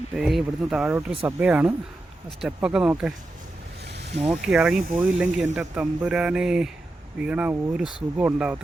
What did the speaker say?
ഇവിടുന്ന് താഴോട്ടൊരു സഭയാണ്. ആ സ്റ്റെപ്പൊക്കെ നോക്കി ഇറങ്ങി പോയില്ലെങ്കിൽ എന്റെ തമ്പുരാനെ വീണ ഒരു സുഖം ഉണ്ടാവത്തില്ല.